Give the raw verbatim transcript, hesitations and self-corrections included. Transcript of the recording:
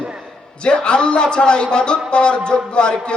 যে আল্লাহ ছাড়া ইবাদত পাওয়ার যোগ্য আর কেউ।